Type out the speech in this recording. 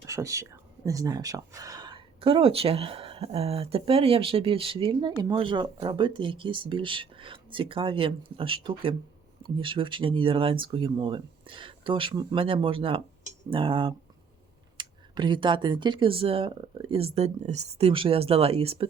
Що ще? Не знаю що. Коротше, тепер я вже більш вільна і можу робити якісь більш цікаві штуки, ніж вивчення нідерландської мови. Тож мене можна привітати не тільки з тим, що я здала іспит.